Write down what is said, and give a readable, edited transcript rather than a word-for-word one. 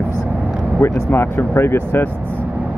Witness marks from previous tests.